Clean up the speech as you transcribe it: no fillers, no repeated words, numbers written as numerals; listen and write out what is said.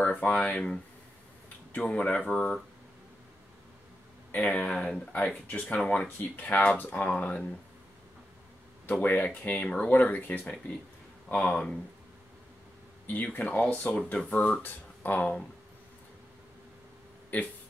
If I'm doing whatever and I just kind of want to keep tabs on the way I came or whatever the case might be, you can also divert, if